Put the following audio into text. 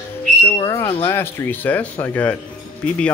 So we're on last recess. I got BB.